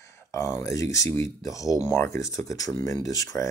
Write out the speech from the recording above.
As you can see, the whole market has took a tremendous crash.